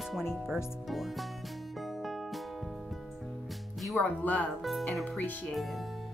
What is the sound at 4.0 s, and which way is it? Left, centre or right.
Speech, left.